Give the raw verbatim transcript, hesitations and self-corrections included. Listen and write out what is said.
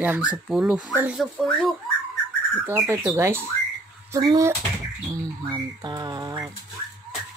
Jam sepuluh. Jam sepuluh. Itu apa itu guys? Cumi. Hmm, mantap.